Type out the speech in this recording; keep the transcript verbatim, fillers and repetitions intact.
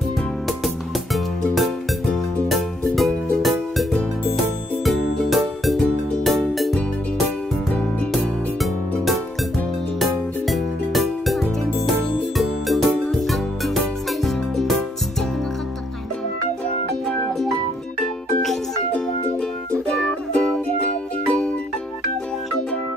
かわいい。母ちゃんちの犬、言わんかった。最初。ちっちゃくなかったかい、ママ。